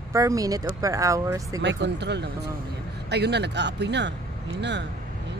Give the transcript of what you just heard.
Per minute or per hour siguro. May control naman siguro yan. Ayun na, nag-aapoy na. Ayun na. Ayun.